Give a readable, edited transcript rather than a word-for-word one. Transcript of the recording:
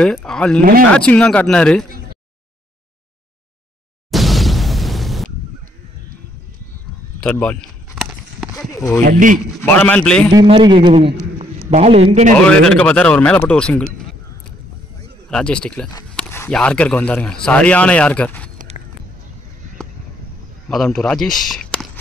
ஆள் நின்று பேட்சிங் தான் காட்டினாரு. தேர்ட் பால். அடி. Bottom man play. இடி மாதிரி கேக்குதுங்க. பால் எங்கனே தடுக்க பார்த்தாரு, அவர் மேலே பட்டு ஒரு சிங்கிள். ராஜேஷ் ஸ்டிக்கில் யார்கருக்கு வந்தாருங்க, சரியான யார்கர். மதம் டு ராஜேஷ்.